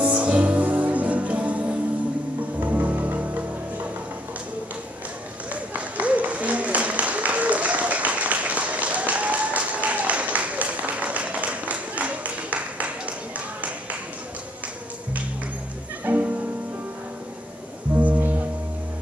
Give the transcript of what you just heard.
Skin again.